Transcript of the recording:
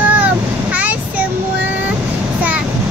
Hai semua.